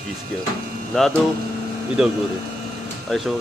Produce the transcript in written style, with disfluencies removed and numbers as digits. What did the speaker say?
Przyciskiem. Na dół i do góry. A jeszcze.